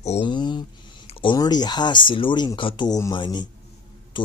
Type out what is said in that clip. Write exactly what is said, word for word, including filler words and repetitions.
Òun òun rehearse lórí nǹkan tó o mọ̀ ni. Tó.